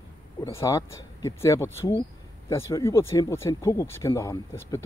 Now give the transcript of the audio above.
oder sagt, gibt selber zu, dass wir über 10% Kuckuckskinder haben. Das bedeutet,